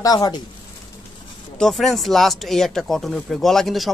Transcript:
ফাটাফাটি। তো friends last এই একটা কটনের উপরে গলা কিন্তু।